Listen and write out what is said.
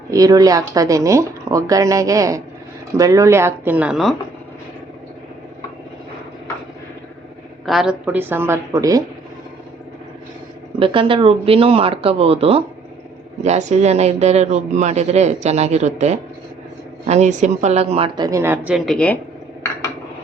ಈರುಳ್ಳಿ ಹಾಕ್ತಾಯಿದ್ದೀನಿ. ಒಗ್ಗರಣೆಗೆ ಬೆಳ್ಳುಳ್ಳಿ ಹಾಕ್ತೀನಿ ನಾನು. ಖಾರದ ಪುಡಿ, ಸಾಂಬಾರು ಪುಡಿ ಬೇಕಂದರೆ ರುಬ್ಬಿನೂ ಮಾಡ್ಕೋಬೋದು. ಜಾಸ್ತಿ ಜನ ಇದ್ದರೆ ರುಬ್ಬಿ ಮಾಡಿದರೆ ಚೆನ್ನಾಗಿರುತ್ತೆ. ನಾನು ಈ ಸಿಂಪಲ್ಲಾಗಿ ಮಾಡ್ತಾಯಿದ್ದೀನಿ ಅರ್ಜೆಂಟಿಗೆ.